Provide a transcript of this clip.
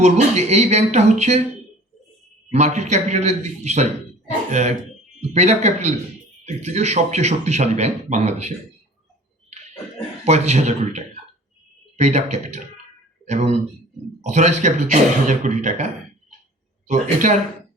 বলবো যে এই ব্যাংকটা হচ্ছে মার্কেট ক্যাপিটালের দিক, sorry, paid up ক্যাপিটালের দিক থেকে সবচেয়ে শক্তিশালী ব্যাংক বাংলাদেশে। 35,000 কোটি টাকা paid up capital এবং অথরাইজ ক্যাপিটাল 40,000 কোটি টাকা। তো এটার